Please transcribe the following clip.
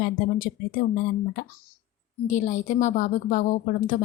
వేద్దామని చెప్పి అయితే ఉన్నాను అనమాట. ఇంక ఇలా అయితే మా బాబుకి బాగోకపోవడంతో.